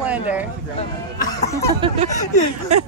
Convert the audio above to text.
Slander.